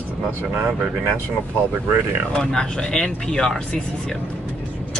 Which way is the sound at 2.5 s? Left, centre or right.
Centre.